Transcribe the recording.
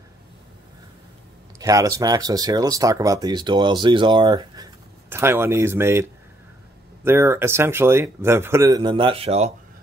Catus Maximus here. Let's talk about these Doyles. These are Taiwanese made. They're essentially, to put it in a nutshell,